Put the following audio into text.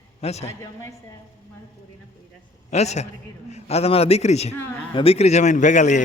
અચ્છા. આ તમારા દીકરી છે? દીકરી જમાઈને ભેગા લઈ.